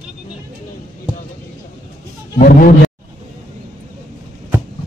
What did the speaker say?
Murmu.